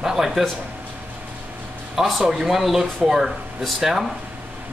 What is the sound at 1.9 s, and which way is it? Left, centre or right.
Speech, centre.